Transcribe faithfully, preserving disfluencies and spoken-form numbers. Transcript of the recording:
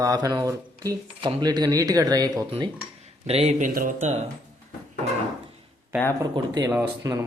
Half an అవర్కి కంప్లీట్గా నీట్గా dry అయిపోతుంది. డ్రై అయిపోయిన తర్వాత పేపర్ కొడితే ఇలా వస్తుంది.